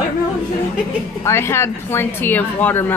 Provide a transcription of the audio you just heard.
I had plenty of watermelon.